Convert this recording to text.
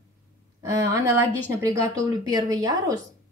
Аналогично приготовлю первый ярус.